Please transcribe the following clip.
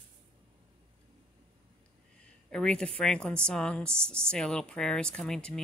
Aretha Franklin songs, Say a Little Prayer is coming to me.